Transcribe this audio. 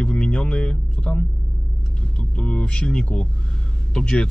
Wymieniony, co tam? To w silniku. To gdzie?